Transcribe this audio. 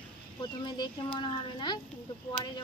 প্রথমে দেখে মনে হবে না, কিন্তু পরে।